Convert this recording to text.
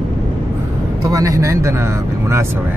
طبعا إحنا عندنا بالمناسبة.